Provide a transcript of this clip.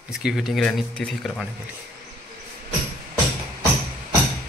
इसकी फिटिंग रहनी थी करवाने के लिए।